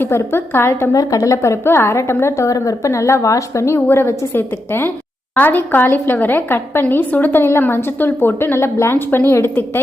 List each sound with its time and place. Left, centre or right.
0.0 s a woman's voice: left
0.9 s a woman's voice: left
3.8 s a woman's voice: left